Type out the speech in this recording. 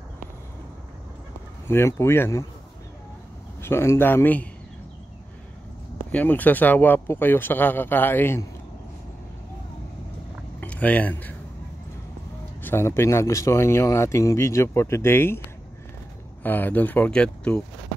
Ayan po yan, no? So, ang dami. Kaya magsasawa po kayo sa kakakain. Ayan. Sana po nagustuhan nyo ang ating video for today. Don't forget to